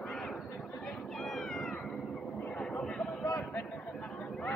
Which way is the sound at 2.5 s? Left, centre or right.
Centre.